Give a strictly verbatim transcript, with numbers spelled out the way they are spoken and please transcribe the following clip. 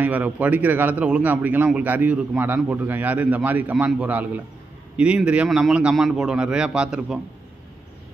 வர படிக்கிற காலத்தில் ஒழுங்காக படிக்கலாம், உங்களுக்கு அறிவு இருக்குமாடான்னு போட்டிருக்காங்க. யார் இந்த மாதிரி கமாண்ட் போகிற ஆளுகளை. இதையும் தெரியாமல் நம்மளும் கமாண்ட் போடுவோம், நிறையா பார்த்துருப்போம்.